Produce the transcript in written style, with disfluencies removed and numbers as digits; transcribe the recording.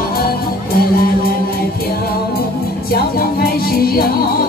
来来来来跳舞，脚步开始摇。